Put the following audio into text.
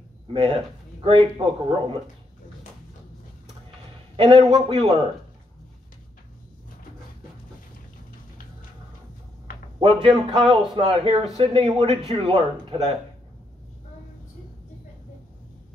Amen. Great book of Romans. And then what we learned. Well, Jim Kyle's not here. Sydney, what did you learn today? Two different things.